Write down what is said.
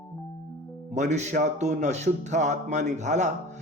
मनुष्यातून अशुद्ध आत्मा निघाला.